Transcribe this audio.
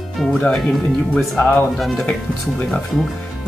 Oder eben in die USA und dann direkt einen Zubringerflug.